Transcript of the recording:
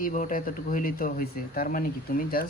এই বাহুটা এতটুকু হইলেই তো হয়েছে। তার মানে কি তুমি জাস্ট।